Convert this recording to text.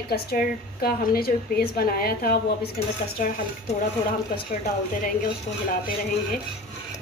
Custard का हमने जो पेस्ट बनाया था वो अब इसके अंदर कस्टर्ड थोड़ा थोड़ा हम कस्टर्ड डालते रहेंगे, उसको हिलाते रहेंगे।